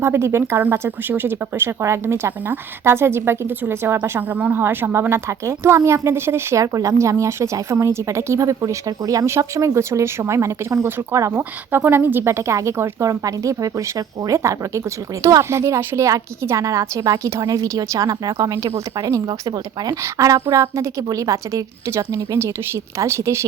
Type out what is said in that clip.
ভাবে দিবেন, কারণ বাচ্চার ঘষে ঘষে জিহ্বা পরিষ্কার করা একদমই যাবে না। তাছাড়া জিহ্বা কিন্তু চলে যাওয়ার বা সংক্রমণ হওয়ার সম্ভাবনা থাকে। তো আমি আপনাদের সাথে শেয়ার করলাম যে আমি আসলে জাইফামণি জিহ্বাটা কীভাবে পরিষ্কার করি। আমি সবসময় গোসলের সময়, মানে যখন গোসল করাবো তখন আমি জিহ্বাটাকে আগে গরম পানি দিয়ে এভাবে পরিষ্কার করে তারপর ওকে গোসল করি। তো আপনাদের আসলে আর কি কি জানার আছে বা কি ধরনের ভিডিও চান আপনারা কমেন্টে বলতে পারেন, ইনবক্সে বলতে পারেন। আর আপুরা আপনাদেরকে বলি, বাচ্চাদের একটু যত্ন নেবেন, যেহেতু শীতকাল, শীতের।